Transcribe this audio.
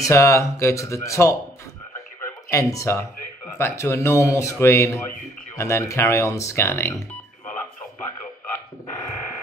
Enter, go to the top, enter, back to a normal screen, and then carry on scanning. My laptop back up.